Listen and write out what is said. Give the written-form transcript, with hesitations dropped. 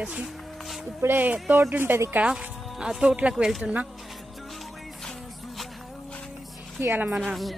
ఇప్పుడే తోట ఉంటుంది ఇక్కడ, ఆ తోటలకు వెళ్తున్నా. ఇవాళ మన.